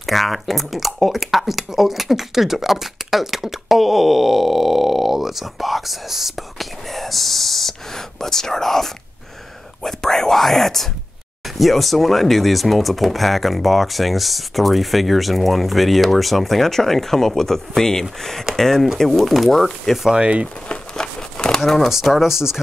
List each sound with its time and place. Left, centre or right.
0.0 s speech: centre
20.2 s speech: right
20.9 s crumpling: centre
22.0 s speech: centre